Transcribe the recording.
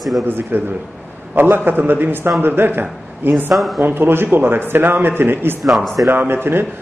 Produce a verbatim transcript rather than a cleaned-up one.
Da zikredilir. Allah katında din İslam'dır derken insan ontolojik olarak selametini, İslam selametini.